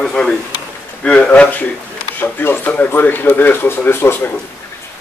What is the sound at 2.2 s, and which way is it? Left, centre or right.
A man's voice, left.